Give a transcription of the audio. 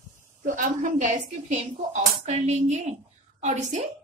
तो अब हम गैस के फ्लेम को ऑफ कर लेंगे और इसे